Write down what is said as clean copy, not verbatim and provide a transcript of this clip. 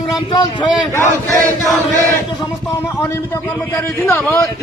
সংগ্রাম চলছে। সমস্ত অনিয়মিত কর্মচারী জিন্দাবাদ।